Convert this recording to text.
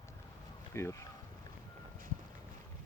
Buyur.